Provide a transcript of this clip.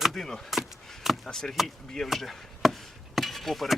Середину, а Сергій б'є вже поперек.